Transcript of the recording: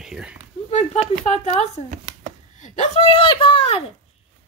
Here. Big Puppy 5000. That's my iPod!